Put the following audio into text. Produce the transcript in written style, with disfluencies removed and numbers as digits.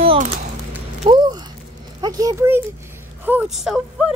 Oh, I can't breathe. Oh, it's so funny.